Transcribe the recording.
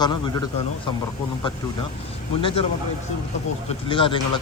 Video എടുക്കാനോ സമ്പർക്കമൊന്നും പറ്റൂല. മുന്നേ ജർമ്മൻ ക്രൈപ്സ് ഇവിടുത്തെ ഹോസ്പിറ്റൽ കാര്യങ്ങളൊക്കെ.